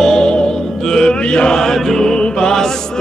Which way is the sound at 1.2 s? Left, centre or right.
Left.